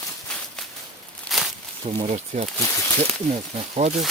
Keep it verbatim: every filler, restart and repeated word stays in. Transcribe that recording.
Суморозця тут ще не знаходив.